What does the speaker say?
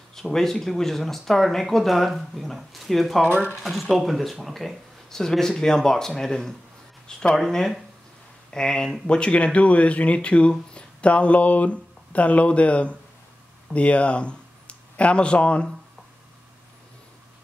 So basically we're just gonna start an Echo Dot. We're gonna give it power. I just opened this one, okay? So it's basically unboxing it and starting it. And what you're gonna do is you need to download the Amazon.